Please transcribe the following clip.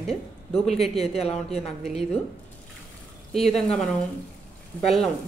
Duplicate అయితే ఎలా ఉంటాయో నాకు తెలియదు. ఈ విధంగా మనం బెల్లం.